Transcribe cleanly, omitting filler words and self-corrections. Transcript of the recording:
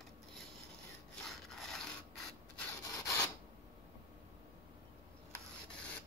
(no speech)